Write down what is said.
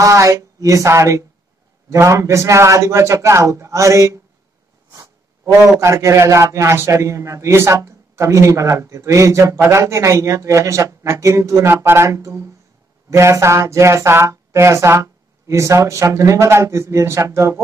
हाय, ये सारे जब हम विस्मयवादी वाचक क्या होता, अरे ओ करके रह जाते हैं आश्चर्य में, तो ये शब्द कभी नहीं बदलते। तो ये जब बदलते नहीं है तो ऐसे शब्द न किंतु न परंतु, वैसा जैसा तैसा, ये सब शब्द नहीं बदलते, इसलिए इन शब्दों को।